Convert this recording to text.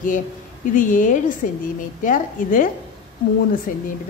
ഇത് 7 സെൻറ്റിമീറ്റർ, ഇത് 3 സെൻറ്റിമീറ്റർ.